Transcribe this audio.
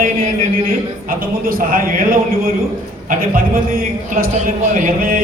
అయినాయండి. అంతకుముందు సహా ఏళ్ళ ఉండేవారు. అంటే 10 మంది క్లస్టర్లు ఏమో 20.